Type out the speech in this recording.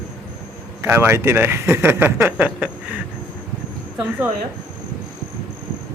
काय माहिती नाही. चमचो होय.